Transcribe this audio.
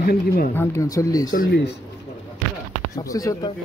কিমান? ধান কিমান? 40। 40। सबसे छोटा।